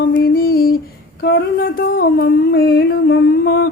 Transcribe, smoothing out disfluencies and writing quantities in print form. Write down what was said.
కరుణతో మమ్మేలు మమ్మ.